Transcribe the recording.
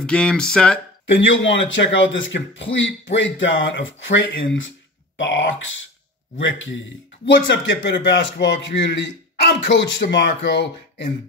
Game set? Then you'll want to check out this complete breakdown of Creighton's Box Rickey. What's up, Get Better Basketball community? I'm Coach DeMarco, and